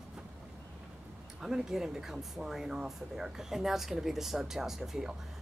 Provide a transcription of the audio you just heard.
I'm going to get him to come flying off of there, and that's going to be the subtask of heel.